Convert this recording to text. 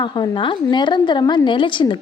ஆகும்னா நிரந்தரமாக நிலைச்சு நிற்கும்.